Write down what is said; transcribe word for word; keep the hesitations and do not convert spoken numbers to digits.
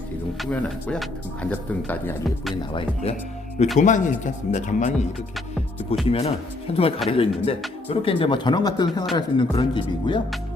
지금 꾸며놨고요. 간접등까지 아주 예쁘게 나와 있고요. 그리고 조망이 괜찮습니다. 전망이 이렇게 보시면은 현수막이 가려져 있는데 이렇게 이제 뭐 전원 같은 생활할 수 있는 그런 집이고요.